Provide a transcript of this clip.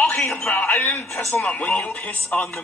Talking about? I didn't piss on the moon. When you piss on the